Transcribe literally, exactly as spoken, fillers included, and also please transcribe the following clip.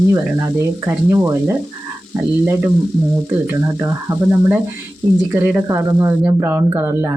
വരണം, അതേ കരിഞ്ഞു പോയാൽ നല്ലതായിട്ട് മൂത്ത് കിട്ടണം കേട്ടോ. അപ്പോൾ നമ്മുടെ ഇഞ്ചിക്കറിയുടെ കളറെന്ന് പറഞ്ഞാൽ ബ്രൗൺ കളറിലാണ്.